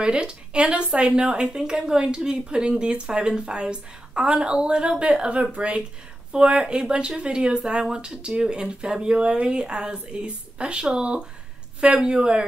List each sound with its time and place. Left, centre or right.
0.0 s a woman's voice: right